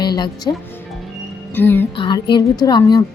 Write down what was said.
লাগছে। আর এর ভিতরে আমিও।